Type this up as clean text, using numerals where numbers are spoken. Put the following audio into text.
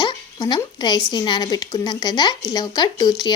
మనం రైస్ని నానబెట్టుకున్నాం కదా, ఇలా ఒక 2-3.